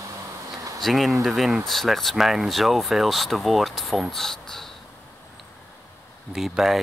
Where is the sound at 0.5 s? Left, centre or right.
Right.